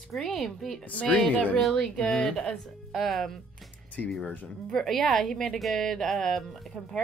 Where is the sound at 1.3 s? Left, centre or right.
Left.